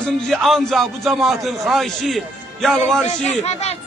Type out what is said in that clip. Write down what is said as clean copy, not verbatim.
Lazımdır ki, ancaq bu cəmaatın xahişi, yalvarışı.